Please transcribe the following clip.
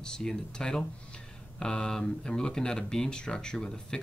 See in the title. And we're looking at a beam structure with a fixed